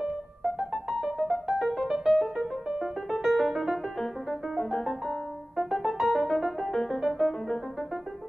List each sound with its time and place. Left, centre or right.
0.6 s music: centre
4.0 s piano: centre
5.6 s music: centre